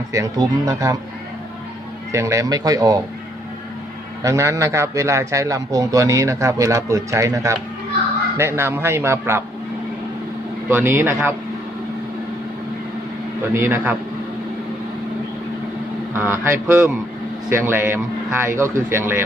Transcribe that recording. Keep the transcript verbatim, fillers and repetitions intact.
เสียงทุ้มนะครับ เสียงแหลมไม่ค่อยออก ดังนั้นนะครับ เวลาใช้ลำโพงตัวนี้นะครับ เวลาเปิดใช้นะครับ แนะนำให้มาปรับตัวนี้นะครับ ตัวนี้นะครับให้เพิ่มเสียงแหลมไฮก็คือเสียงแหลม